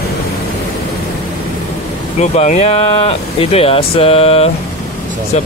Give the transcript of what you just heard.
Lubangnya itu ya.